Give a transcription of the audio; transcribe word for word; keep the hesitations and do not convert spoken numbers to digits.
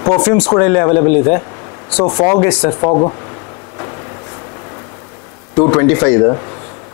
Perfumes ಕೂಡ ಇಲ್ಲಿ available ಇದೆ. ಸೊ ಫಾಗ್ ಎಷ್ಟು sir fog? Two twenty five ಇದೆ.